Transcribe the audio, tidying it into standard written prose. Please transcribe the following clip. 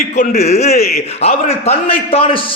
கொண்டு அவர்கள் தன்னைத்தானே.